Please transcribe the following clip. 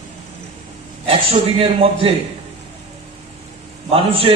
100 দিনের মধ্যে মানুষের।